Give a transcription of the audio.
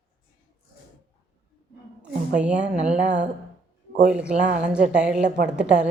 என் பையன் நல்லா கோயிலுக்கெல்லாம் அலைஞ்ச டயர்டில் படுத்துட்டார்.